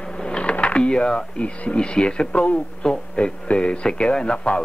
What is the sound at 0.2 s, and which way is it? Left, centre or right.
Speech, centre.